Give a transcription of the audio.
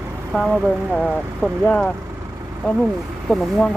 พามาเบิ่งพ่นยา บำรุงต้นมะม่วง